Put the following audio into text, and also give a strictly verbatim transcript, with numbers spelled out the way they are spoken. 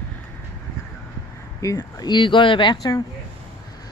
You, you go to the bathroom? Yeah.